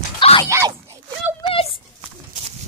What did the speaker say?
Oh yes! You missed!